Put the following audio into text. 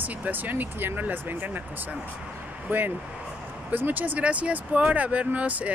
Situación y que ya no las vengan acosando. Bueno, pues muchas gracias por habernos